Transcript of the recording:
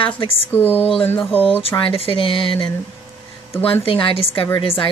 Catholic school and the whole trying to fit in, and the one thing I discovered is I